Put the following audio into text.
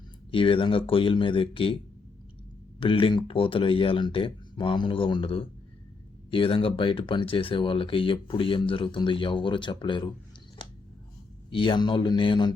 ఈ విధంగా కొయ్యల మీద ఎక్కి బిల్డింగ్ పూతలు వేయాలంటే మామూలుగా ఉండదు. ఈ విధంగా బయట పని చేసే వాళ్ళకి ఎప్పుడు ఏం జరుగుతుందో ఎవరు చెప్పలేరు. ఈ అన్నోళ్ళు నేను.